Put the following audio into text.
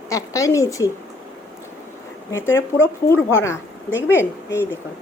একটাই নিয়েছি, ভেতরে পুরো পুর ভরা, দেখবেন? এই দেখুন।